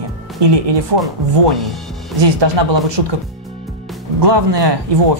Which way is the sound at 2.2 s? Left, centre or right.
Right.